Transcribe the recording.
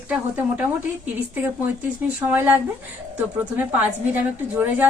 এটা হতে মোটামুটি 30 থেকে 35 মিনিট সময় লাগবে। তো প্রথমে 5 মিনিট আমি একটু জোরে।